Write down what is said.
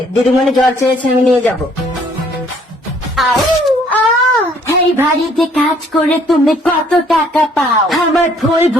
দিদিমণি জল চেয়েছে, আমি নিয়ে যাব। এই বাড়িতে কাজ করে তুমি কত টাকা পাও? আমার ফুল।